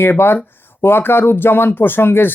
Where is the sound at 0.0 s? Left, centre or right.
Left.